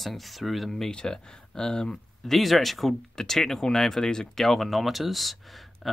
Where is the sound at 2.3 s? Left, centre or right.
Centre.